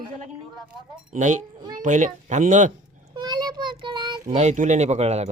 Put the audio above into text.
नाही, पहिले थांब ना. नाही, तुले नाही पकडला लागत.